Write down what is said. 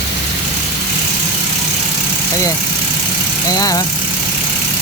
Cái gì?ง่ายๆไหม